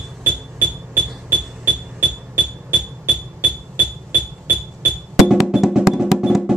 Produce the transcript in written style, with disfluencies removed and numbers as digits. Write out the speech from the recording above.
(no speech)